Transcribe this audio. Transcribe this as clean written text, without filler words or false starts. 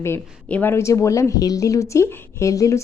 এবার ওই যে বললাম হেলদি লুচি, হেলদি লুচি।